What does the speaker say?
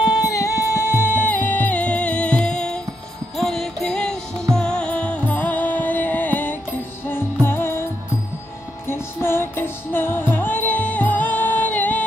Hare Krishna, Hare Krishna, Krishna Krishna, Hare Hare.